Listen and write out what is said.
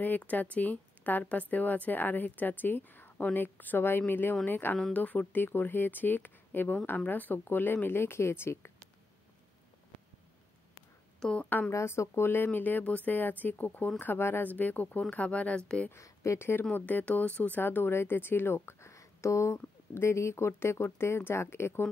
এক চাচি, তার পাশেও আছে আরেক চাচি। অনেক সবাই মিলে অনেক আনন্দ ফুর্তি করেছি এবং আমরা সকলে মিলে খেয়েছি। তো আমরা সকলে মিলে বসে আছি, কখন খাবার আসবে, কখন খাবার আসবে। পেটের মধ্যে তো সুসা দৌড়াইতেছি লোক। তো দেরি করতে করতে যাক এখন।